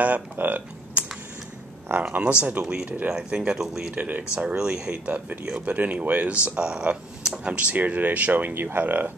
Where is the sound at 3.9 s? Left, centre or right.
Right.